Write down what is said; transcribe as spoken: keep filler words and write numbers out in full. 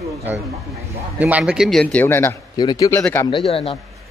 Ừ. Nhưng mà anh phải kiếm gì anh chịu này nè, chịu này trước lấy tay cầm để vô đây nè.